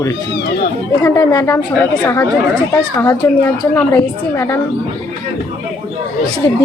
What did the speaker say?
এখানটায় ম্যাডাম সবাইকে সাহায্য দিচ্ছে, তাই সাহায্য নেওয়ার জন্য আমরা এসেছি। ম্যাডাম।